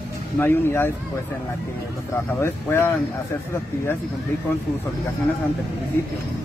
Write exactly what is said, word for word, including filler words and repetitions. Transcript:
No hay unidades pues en las que los trabajadores puedan hacer sus actividades y cumplir con sus obligaciones ante el municipio.